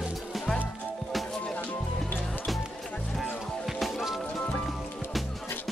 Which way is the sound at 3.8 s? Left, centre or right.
Centre.